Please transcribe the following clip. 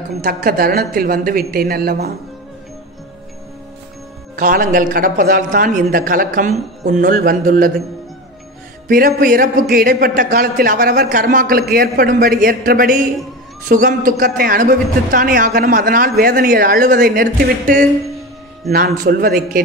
தக்க தருணத்தில் வந்து விட்டேன் அல்லவா? காலங்கள் கடப்பதால் தான் இந்த கலக்கம் உன்னுள் வந்துள்ளது. பிறப்பு இறப்புக்கு இடைப்பட்ட காலத்தில் அவரவர் கர்மாக்களுக்கு ஏற்றபடி சுகம் துக்கத்தை அனுபவித்துத்தானே ஆகணும். அதனால் வேதனையை அழுவதை நிறுத்திவிட்டு நான் சொல்வதை.